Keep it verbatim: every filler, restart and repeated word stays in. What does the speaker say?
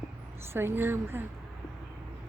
สวยงามค่ะ